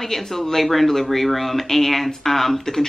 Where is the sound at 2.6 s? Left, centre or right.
Centre.